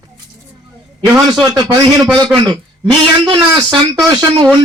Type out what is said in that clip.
యోహాను సువార్త 15:11, మీ యందు నా సంతోషము.